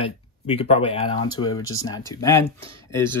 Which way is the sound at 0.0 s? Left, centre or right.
Centre.